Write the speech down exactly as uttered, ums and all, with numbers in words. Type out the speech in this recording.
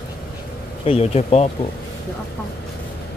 Cái giờ chơi bó bộ. Giờ con.